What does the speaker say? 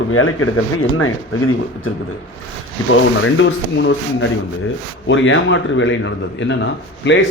வேலைக்கு எடுக்கிறதுக்கு என்ன தகுதி வச்சிருக்குது? இப்போ ஒன்று 2 வருஷத்துக்கு 3 வருஷத்துக்கு முன்னாடி வந்து ஒரு ஏமாற்று வேலை நடந்தது. என்னென்னா, பிளே.